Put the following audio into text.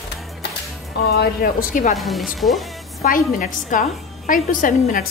और उसके बाद हम इसको 5 to 7 minutes.